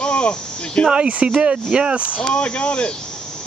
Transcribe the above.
Oh, nice, he did, yes. Oh, I got it.